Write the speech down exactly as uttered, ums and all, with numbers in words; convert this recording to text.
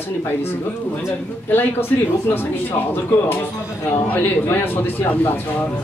छ नि पाइरेसीको, यसलाई कसरी रोक्न सकिन्छ? हजुरको अहिले नयाँ सदस्य आउनु भएको छ।